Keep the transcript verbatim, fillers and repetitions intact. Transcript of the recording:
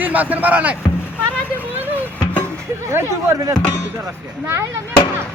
মাঝখানে পারা নাই। পারা দিব। এই তুই করবি না। না।